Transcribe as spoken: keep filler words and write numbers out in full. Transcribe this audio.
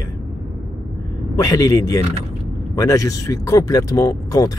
محللين ديالنا، وأنا je suis complètement contre.